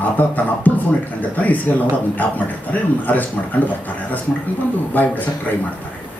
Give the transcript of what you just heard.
ಆತ ತನ್ನ ಅಪ್ಪನ ಫೋನ್ ಇಟ್ಕೊಂಡಿರ್ತಾರೆ. ಇಸ್ರೇಲ್ ಅವರು ಅದನ್ನ ಟ್ಯಾಪ್ ಮಾಡಿರ್ತಾರೆ. ಅವ್ನ ಅರೆಸ್ಟ್ ಮಾಡ್ಕೊಂಡು ಬರ್ತಾರೆ. ಅರೆಸ್ಟ್ ಮಾಡ್ಕೊಂಡು ಬಂದು ಬಾಯಿ ಬಿಡಿಸೋಕೆ ಟ್ರೈ ಮಾಡ್ತಾರೆ.